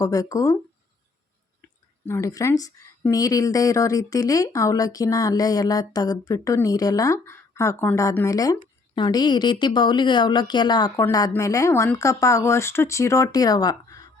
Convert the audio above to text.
ಹಾಕೋಬೇಕು. ನೋಡಿ ಫ್ರೆಂಡ್ಸ್, ನೀರಿಲ್ಲದೆ ಇರೋ ರೀತಿಲಿ ಅವಲಕ್ಕಿನ ಅಲ್ಲೇ ಎಲ್ಲ ತೆಗೆದ್ಬಿಟ್ಟು ನೀರೆಲ್ಲ ಹಾಕ್ಕೊಂಡಾದ್ಮೇಲೆ ನೋಡಿ, ಈ ರೀತಿ ಬೌಲಿಗೆ ಅವಲಕ್ಕಿ ಎಲ್ಲ ಹಾಕ್ಕೊಂಡಾದ್ಮೇಲೆ 1 ಕಪ್ ಆಗುವಷ್ಟು ಚಿರೋಟಿ ರವೆ.